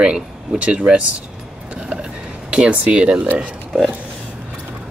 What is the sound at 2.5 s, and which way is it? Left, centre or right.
Speech, right.